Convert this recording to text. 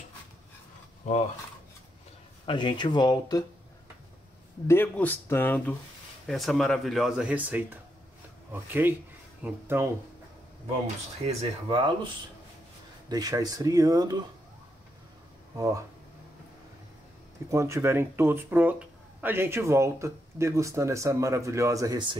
Ó, a gente volta degustando essa maravilhosa receita, ok? Então vamos reservá-los, deixar esfriando, ó. E quando tiverem todos prontos, a gente volta degustando essa maravilhosa receita.